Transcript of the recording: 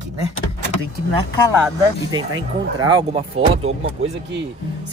Né? Eu tenho que ir na calada e tentar encontrar alguma foto, alguma coisa que,